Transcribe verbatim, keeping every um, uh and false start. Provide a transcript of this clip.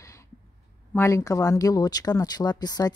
Маленького ангелочка начала писать.